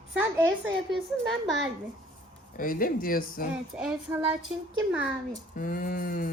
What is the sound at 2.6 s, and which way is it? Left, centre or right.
Speech, left.